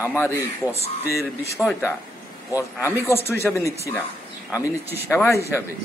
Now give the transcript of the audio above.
আমার এই কষ্টের বিষয়টা আমি কষ্ট হিসাবে নিচ্ছি না, আমি নিচ্ছি সেবা হিসাবে।